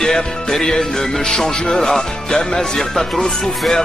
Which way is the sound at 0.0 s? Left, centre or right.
Centre.